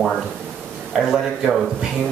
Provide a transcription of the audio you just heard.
I let it go. The pain.